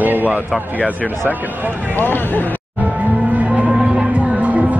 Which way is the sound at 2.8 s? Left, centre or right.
Right.